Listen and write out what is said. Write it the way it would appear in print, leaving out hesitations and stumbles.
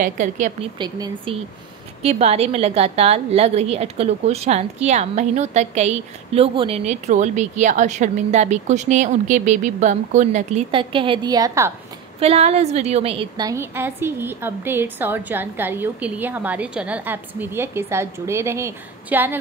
करके अपनी प्रेगनेंसी के बारे में लगातार लग रही अटकलों को शांत किया। महीनों तक कई लोगों ने उन्हें ट्रोल भी किया और शर्मिंदा भी। कुछ ने उनके बेबी बम्प को नकली तक कह दिया था। फिलहाल इस वीडियो में इतना ही। ऐसी ही अपडेट्स और जानकारियों के लिए हमारे channel apps media के साथ जुड़े रहें। चैनल।